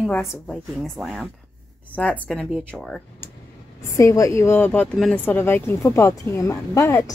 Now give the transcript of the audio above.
Glass Vikings lamp. So that's going to be a chore. Say what you will about the Minnesota Viking football team, but